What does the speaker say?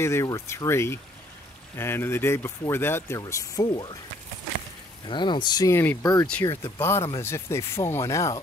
There were 3, and the day before that there was 4. And I don't see any birds here at the bottom as if they've fallen out.